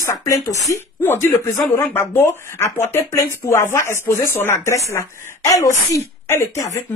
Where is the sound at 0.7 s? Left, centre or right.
Left.